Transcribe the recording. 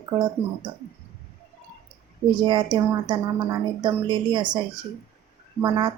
कळत नव्हतं. विजया तेव्हा तनामनाने दमलेली असायची. मनात.